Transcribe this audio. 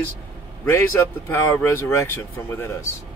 Raise up the power of resurrection from within us.